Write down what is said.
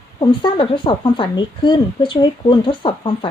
ผมสร้างแบบทดสอบความฝันนี้ขึ้น เพื่อช่วยให้คุณทดสอบความฝัน